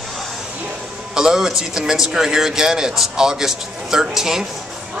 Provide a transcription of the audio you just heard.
Hello, it's Ethan Minsker here again. It's August 13th.